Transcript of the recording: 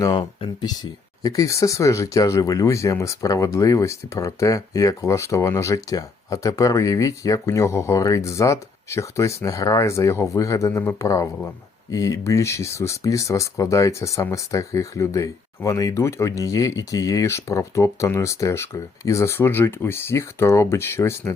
NPC, який все своє життя жив ілюзіями справедливості про те, як влаштовано життя. А тепер уявіть, як у нього горить зад, що хтось не грає за його вигаданими правилами. І більшість суспільства складається саме з таких людей. Вони йдуть однією і тією ж протоптаною стежкою і засуджують усіх, хто робить щось не